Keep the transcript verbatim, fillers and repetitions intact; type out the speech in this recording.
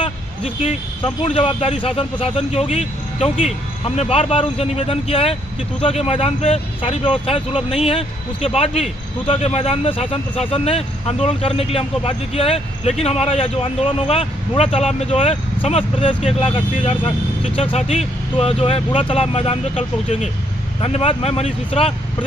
जिसकी संपूर्ण जवाबदारी शासन प्रशासन की होगी, क्योंकि हमने बार बार उनसे निवेदन किया है कि तूता के मैदान पे सारी व्यवस्थाएं सुलभ नहीं है। उसके बाद भी तूता के मैदान में शासन प्रशासन ने आंदोलन करने के लिए हमको बाध्य किया है। लेकिन हमारा यह जो आंदोलन होगा बूढ़ा तालाब में जो है समस्त प्रदेश के एक लाख अस्सी हजार शिक्षक साथी तो जो है बूढ़ा तालाब मैदान में कल पहुँचेंगे। धन्यवाद। मैं मनीष मिश्रा।